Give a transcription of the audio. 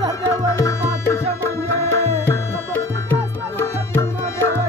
देवळी.